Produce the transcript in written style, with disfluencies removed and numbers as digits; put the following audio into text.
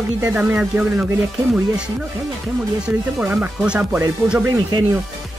Quité también al Kyogre, no quería que muriese, no quería que muriese, lo hice por ambas cosas, por el pulso primigenio.